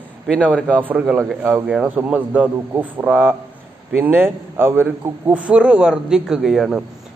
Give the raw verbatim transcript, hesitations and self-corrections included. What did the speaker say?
പിന്നെ അവർ കാഫറുകൾ ആവുകയാണ്. സുമ്മസ്ദാദു കുഫ്ര, പിന്നെ അവർക്ക് കുഫർ വർദ്ധിക്കുകയാണ്.